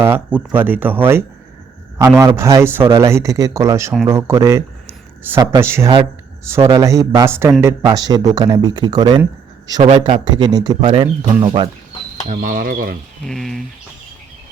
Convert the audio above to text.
উৎপাদিত হয়। আনোয়ার ভাই সরালাহি থেকে কলা সংগ্রহ করে চাপরাশিহাট সরালাহি বাস স্ট্যান্ডের পাশে দোকানে বিক্রি করেন। সবাই তার থেকে নিতে পারেন। ধন্যবাদ। হ্যাঁ, মামারও করেন।